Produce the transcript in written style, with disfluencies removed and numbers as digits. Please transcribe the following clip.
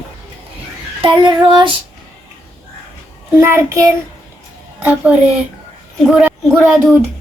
তালের রস, নারকেল, তারপরে গুঁড়া গুঁড়া দুধ।